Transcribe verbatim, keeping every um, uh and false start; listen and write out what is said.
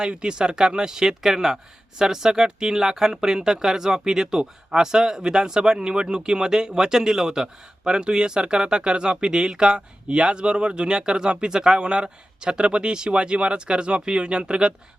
महायुती सरकारनं शेतकऱ्यांना सरसकट तीन लाखांपर्यंत कर्जमाफी देतो असं विधानसभा निवडणुकीमध्ये वचन दिलं होतं, परंतु हे सरकार आता कर्जमाफी देईल का? याचबरोबर जुन्या कर्जमाफीचं काय होणार? छत्रपती शिवाजी महाराज कर्जमाफी योजनेअंतर्गत.